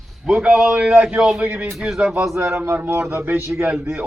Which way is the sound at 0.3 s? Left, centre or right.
Centre.